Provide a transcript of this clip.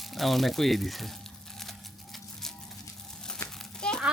আমার মেয়ে কইয়ে দিছে।